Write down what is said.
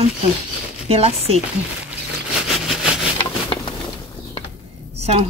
Pela seca. São